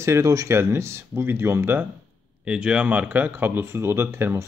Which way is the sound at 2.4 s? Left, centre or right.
Centre.